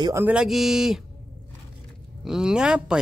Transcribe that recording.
Ayo ambil lagi. Ini apa